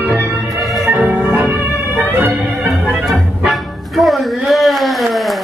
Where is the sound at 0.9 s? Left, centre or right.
Right.